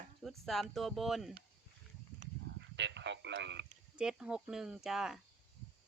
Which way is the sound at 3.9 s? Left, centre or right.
Centre.